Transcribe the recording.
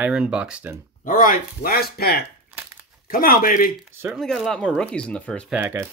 Byron Buxton. All right, last pack. Come on, baby. Certainly got a lot more rookies in the first pack, I